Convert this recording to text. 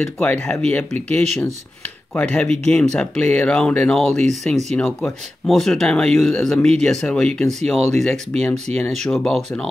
Quite heavy applications, quite heavy games I play around and all these things, you know. Most of the time I use it as a media server. You can see all these XBMC and a Showbox and